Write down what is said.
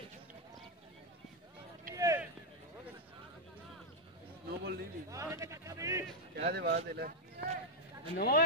No ball नहीं। क्या दे बात है। नो।